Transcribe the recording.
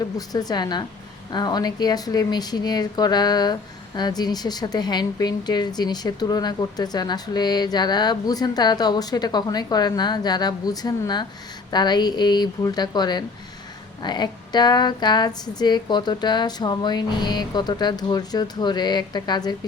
বুঝতে চায় না। অনেকেই আসলে মেশিনের করা জিনিসের সাথে হ্যান্ড পেইন্টের জিনিসের তুলনা করতে চান। আসলে যারা বুঝেন তারা তো অবশ্যই এটা কখনোই করেন না, যারা বুঝেন না তারাই এই ভুলটা করেন। একটা কাজ যে কতটা সময় নিয়ে, কতটা ধৈর্য ধরে একটা কাজের।